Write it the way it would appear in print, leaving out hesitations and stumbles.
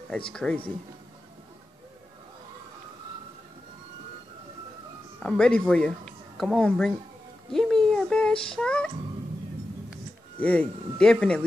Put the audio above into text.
That's crazy. I'm ready for you. Come on, give me your best shot. Yeah, definitely.